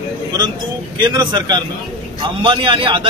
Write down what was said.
परंतु केंद्र सरकारनं अंबानी आणि अदानी.